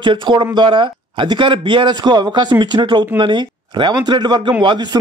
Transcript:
చేర్చుకోవడం ద్వారా అధికార బీఆర్ఎస్ కు అవకాశం ఇచ్చినట్లవుతుందని రేవంత్ రెడ్డి వర్గం వాదిస్తున్న.